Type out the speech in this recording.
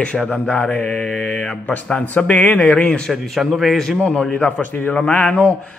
Riesce ad andare abbastanza bene. Rins è 19esimo, non gli dà fastidio la mano.